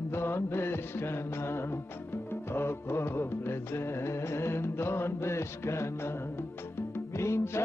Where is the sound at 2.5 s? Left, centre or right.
Left.